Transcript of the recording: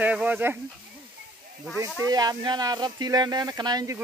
Bojan. Buting ti amnyan arap tilenden kanainji.